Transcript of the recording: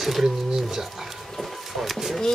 しぶりに忍者。